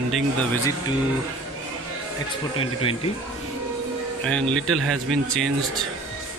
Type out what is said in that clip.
Ending the visit to Expo 2020, and little has been changed.